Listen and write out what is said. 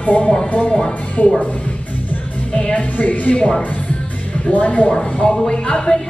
4 more, 4 more, 4, and 3, 2 more, 1 more, all the way up and